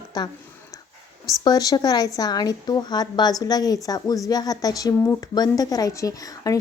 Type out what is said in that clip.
स्पर्श करायचा आणि तो हात बाजूला घ्यायचा, उजव्या हाताची मूठ बंद करायची आणि.